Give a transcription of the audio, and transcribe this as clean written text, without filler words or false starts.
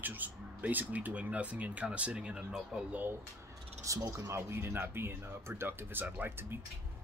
Just basically doing nothing and kind of sitting in a lull, smoking my weed and not being productive as I'd like to be.